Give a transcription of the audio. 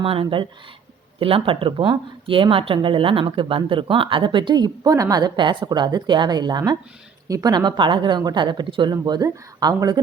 அவமானங்கள் எல்லாம் பட்டிருப்போம், ஏமாற்றங்கள் எல்லாம் நமக்கு வந்திருக்கும். அதை பற்றி இப்போ நம்ம அதை பேசக்கூடாது தேவையில்லாமல். இப்போ நம்ம பழகுறவங்ககிட்ட அதை பற்றி சொல்லும்போது அவங்களுக்கு.